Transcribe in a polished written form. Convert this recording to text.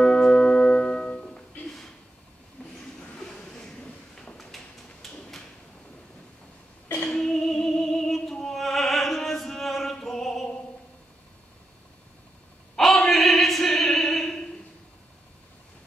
Tutto è deserto. Amici!